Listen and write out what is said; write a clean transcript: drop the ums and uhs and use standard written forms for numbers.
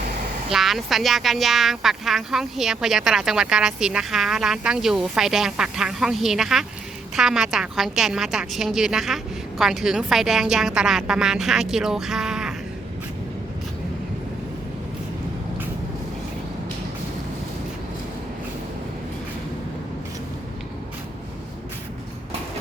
ร้านสัญญาการยางปากทางห้องเฮียอำเภอยางตลาดจังหวัดกาฬสินธุ์นะคะ ร้านตั้งอยู่ไฟแดงปากทางห้องเฮียนะคะ ถ้ามาจากขอนแก่นมาจากเชียงยืนนะคะ ก่อนถึงไฟแดงยางตลาดประมาณ 5 กิโลค่ะ